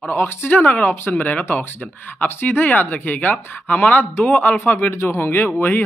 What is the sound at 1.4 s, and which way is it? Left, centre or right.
Speech, left.